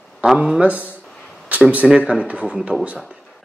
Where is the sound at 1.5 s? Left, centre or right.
Right.